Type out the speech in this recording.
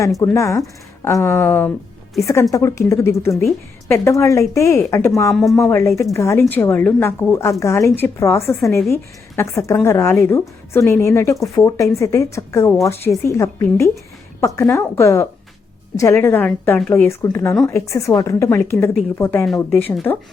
దానికి ఉన్న ఇసుకంతా కూడా కిందకు దిగుతుంది. పెద్దవాళ్ళైతే అంటే మా అమ్మమ్మ వాళ్ళైతే గాలించేవాళ్ళు. నాకు ఆ గాలించే ప్రాసెస్ అనేది నాకు సక్రంగా రాలేదు. సో నేను ఏంటంటే ఒక 4 టైమ్స్ అయితే చక్కగా వాష్ చేసి ఇలా పిండి పక్కన ఒక జల్లెడ దాంట్లో వేసుకుంటున్నాను. ఎక్సెస్ వాటర్ ఉంటే మళ్ళీ కిందకు దిగిపోతాయన్న ఉద్దేశంతో.